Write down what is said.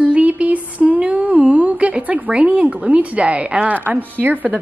Sleepy Snoog. It's like rainy and gloomy today, and I'm here for the